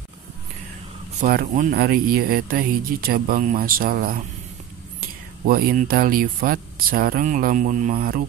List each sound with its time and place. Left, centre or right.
1.2 s speech: right
5.4 s speech: right